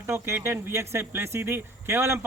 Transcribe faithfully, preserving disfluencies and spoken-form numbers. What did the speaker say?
K ten VXi plus ఇది కేవలం.